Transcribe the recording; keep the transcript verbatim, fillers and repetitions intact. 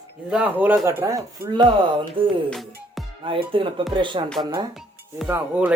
இதுதான் ஹோலாக காட்டுறேன். ஃபுல்லாக வந்து நான் எடுத்துக்கின ப்ரிப்பரேஷன் பண்ணேன். இதுதான் ஹோல்.